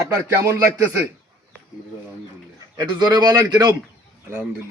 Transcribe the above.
আপনার কেমন লাগতেছে? একটু জোরে বলেন, কিরম? আলহামদুলিল্লাহ।